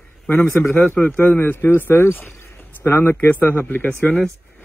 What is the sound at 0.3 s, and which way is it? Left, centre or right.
A man's voice, left.